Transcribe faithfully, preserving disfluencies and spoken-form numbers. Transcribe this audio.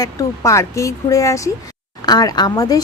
একটু পার্কেই ঘুরে আসি। আর আমাদের।